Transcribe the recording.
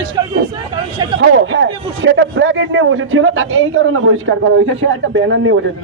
হ্যাঁ, সেটা প্ল্যাকেট নিয়ে বসেছিল, তাকে এই কারণে বহিষ্কার করা হয়েছে। সে একটা ব্যানার নিয়ে বসেছিল।